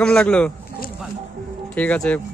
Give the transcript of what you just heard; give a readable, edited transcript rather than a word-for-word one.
কেমন লাগলো? ঠিক আছে।